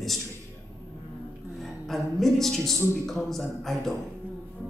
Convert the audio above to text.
Ministry. And ministry soon becomes an idol.